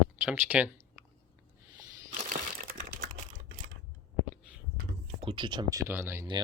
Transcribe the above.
참치캔, 고추 참치도 하나 있네요.